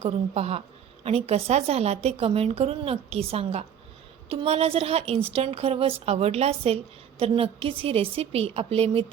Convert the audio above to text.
करून पहा आणि कसा झाला ते कमेंट करून नक्की सांगा. तुम्हाला जर हा इन्स्टंट खरवस आवडला असेल तर नक्कीच ही रेसिपी आपले मित्र.